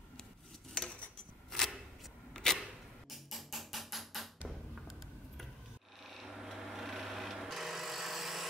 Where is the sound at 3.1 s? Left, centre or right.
Centre.